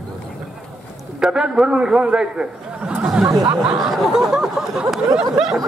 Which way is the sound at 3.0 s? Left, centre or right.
Centre.